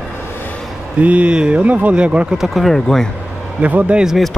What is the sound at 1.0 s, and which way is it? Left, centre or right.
Speech, right.